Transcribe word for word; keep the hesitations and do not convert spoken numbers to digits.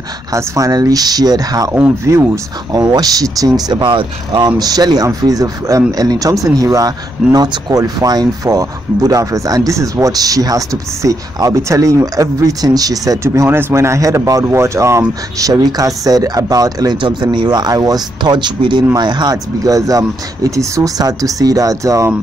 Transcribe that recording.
Has finally shared her own views on what she thinks about um, Shelly-Ann Fraser, um, Elaine Thompson-Herah not qualifying for Budapest, and this is what she has to say. I'll be telling you everything she said. To be honest, when I heard about what um, Shericka said about Elaine Thompson-Herah, I was touched within my heart, because um, it is so sad to see that um,